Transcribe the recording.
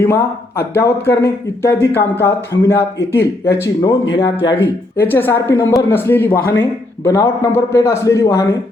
विमा अद्ययावत करणे इत्यादी कामकाज थांबविण्यात येतील याची नोंद घेण्यात यावी. HSRP number नसलेली वाहने, बनावट नंबर प्लेट असलेली वाहने.